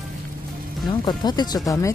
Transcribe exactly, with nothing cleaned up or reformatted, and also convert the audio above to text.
なんか建てちゃダメ。